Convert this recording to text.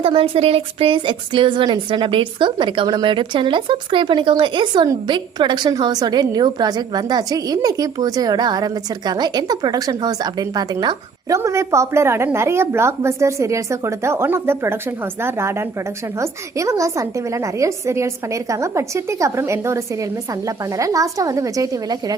Tamil serial express exclusive and instant அப்டேட்ஸ்க்கு மறக்காம நம்ம YouTube சேனலை சப்ஸ்கிரைப் பண்ணிக்கோங்க. S, one big production ஹவுஸோடைய new project வந்தாச்சு. இன்னைக்கு பூஜையோட ஆரம்பிச்சிருக்காங்க. எந்த ப்ரொடக்ஷன் ஹவுஸ் அப்படின்னு பார்த்தீங்கன்னா, ரொம்பவே பாப்புலரான நிறைய பிளாக் பஸ்டர் சீரியல்ஸை கொடுத்த one of the production house தான் ராடான் ப்ரொடக்ஷன் ஹவுஸ். இவங்க சன் டிவில நிறைய சீரியல்ஸ் பண்ணியிருக்காங்க. பட் சித்திக்கு அப்புறம் எந்த ஒரு சீரியலுமே சன்ல பண்ணல. லாஸ்ட்டாக வந்து விஜய் டிவில.